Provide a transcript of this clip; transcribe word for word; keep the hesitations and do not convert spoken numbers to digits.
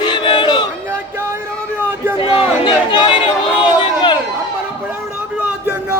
അങ്ങേക്കായിരം അഭിവാദ്യങ്ങൾ. അമ്പലപ്പുഴയുടെ അഭിവാദ്യങ്ങൾ.